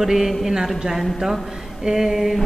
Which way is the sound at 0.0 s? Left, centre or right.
Centre.